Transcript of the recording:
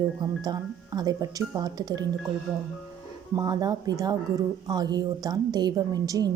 யோகம்தான். அதை பற்றி பார்த்து தெரிந்து கொள்வோம். மாதா, பிதா, குரு ஆகியோர்தான் தெய்வம் என்று.